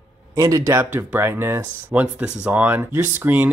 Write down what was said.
And adaptive brightness. Once this is on, your screen